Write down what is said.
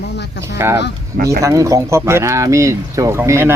บ่มักกะพาน ครับ เนาะ มีทั้งของพ่อเพชร มาหามีโชค ของแม่